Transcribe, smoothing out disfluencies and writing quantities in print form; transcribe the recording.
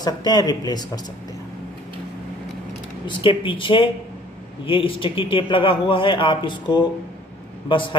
सकते हैं, रिप्लेस कर सकते हैं। इसके पीछे ये स्टिकी टेप लगा हुआ है, आप इसको बस।